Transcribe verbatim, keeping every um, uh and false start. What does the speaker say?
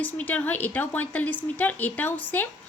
Metre হয়, এটাও পঁয়তাল্লিশ মিটার, এটাও সেম।